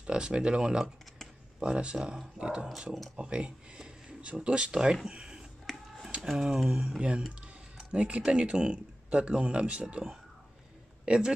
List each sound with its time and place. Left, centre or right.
0.0 s speech: right
5.0 s a sound: centre
6.3 s speech: centre
7.0 s speech: right
11.1 s speech: centre